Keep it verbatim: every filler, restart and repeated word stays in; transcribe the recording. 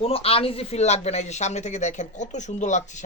কোনো uneasy feel লাগবে না। এই যে সামনে থেকে দেখেন কত সুন্দর লাগছে।